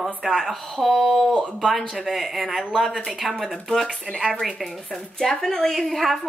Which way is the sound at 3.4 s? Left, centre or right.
Centre.